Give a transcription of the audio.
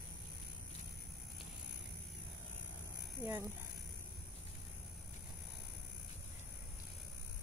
Yan.